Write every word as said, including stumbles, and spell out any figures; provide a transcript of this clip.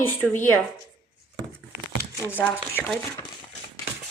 Повністю є. Зараз, почекайте.